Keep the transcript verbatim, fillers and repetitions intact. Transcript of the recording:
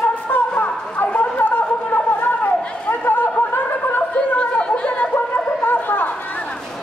Paga a igual trabajo que los varones, el trabajo no reconocido de las mujeres dueñas de casa.